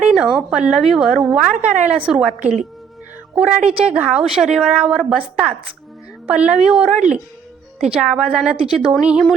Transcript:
कुऱ्हाडीनं पल्लवीवर वार करायला सुरुवात केली. कुऱ्हाडीचे घाव शरीरावर बसताच पल्लवी ओरडली. तिच्या आवाजानं तिची दोन्हीही मुले.